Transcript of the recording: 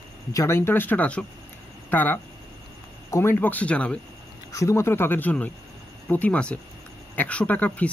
যারা ইন্টারেস্টেড আছো তারা কমেন্ট বক্সে জানাবে, শুধুমাত্র তাদের জন্যই প্রতি মাসে 100 টাকা ফিস।